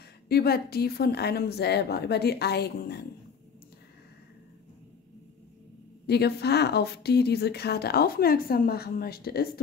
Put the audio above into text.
über die von einem selber, über die eigenen. Die Gefahr, auf die diese Karte aufmerksam machen möchte, ist,